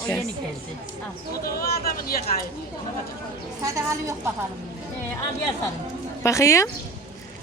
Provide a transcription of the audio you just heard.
O yeni geldi. Al. O da o adamı niye kaybediyor? Hadi hali yok bakalım. Al yazarım. Bakayım.